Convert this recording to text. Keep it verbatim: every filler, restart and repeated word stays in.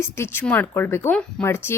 Stitch ಮಾಡ್ಕೊಳ್ಬೇಕು. ಮಡಚಿ.